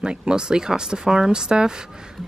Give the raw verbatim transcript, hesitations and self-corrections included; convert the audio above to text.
Like mostly Costa Farm stuff.